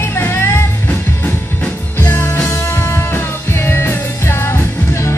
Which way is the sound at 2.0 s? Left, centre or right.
Left.